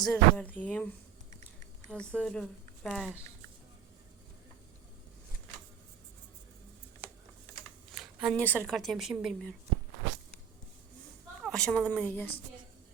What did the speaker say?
Hazır ver diyeyim. Hazır ver. Ben niye sarı kart yemişim bilmiyorum. Aşamalı mı diyeceğiz?